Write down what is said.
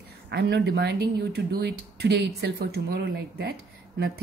I'm not demanding you to do it today itself or tomorrow like that. Nothing.